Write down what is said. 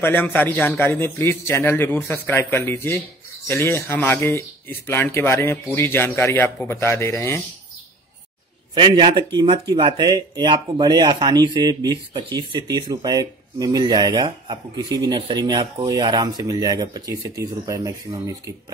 पहले हम सारी जानकारी दें, प्लीज़ चैनल जरूर सब्सक्राइब कर लीजिए। चलिए हम आगे इस प्लांट के बारे में पूरी जानकारी आपको बता दे रहे हैं। फ्रेंड, जहाँ तक कीमत की बात है, ये आपको बड़े आसानी से 20, 25 से 30 रुपए में मिल जाएगा। आपको किसी भी नर्सरी में आपको ये आराम से मिल जाएगा, 25 से 30 रुपए मैक्सिमम इसकी।